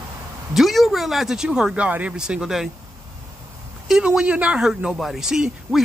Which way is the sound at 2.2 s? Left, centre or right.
Centre.